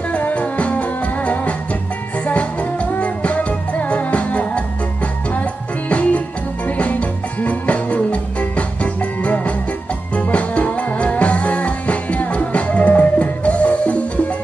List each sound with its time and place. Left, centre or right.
0.1 s music: left